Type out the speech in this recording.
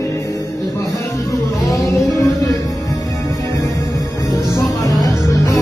If I had to do it all over again, if somebody asked me how